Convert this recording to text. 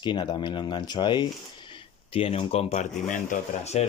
Esquina también lo engancho ahí. Tiene un compartimento trasero.